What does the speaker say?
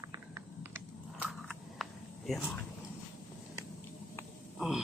Ayan.